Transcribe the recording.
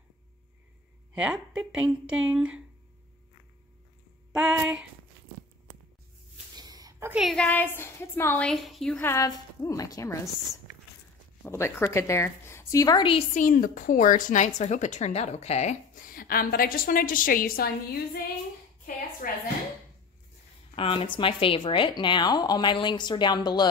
Happy painting. Bye. Okay, you guys, it's Molly. You have, ooh, my camera's a little bit crooked there. So you've already seen the pour tonight, so I hope it turned out okay. But I just wanted to show you. So I'm using KSResin. It's my favorite now. All my links are down below.